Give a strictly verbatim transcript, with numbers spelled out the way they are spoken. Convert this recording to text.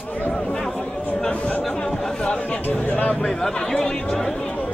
I know, I know, I don't get a lot of places. I know you leave too.